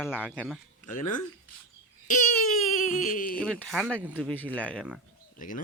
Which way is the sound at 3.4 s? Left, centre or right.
Centre.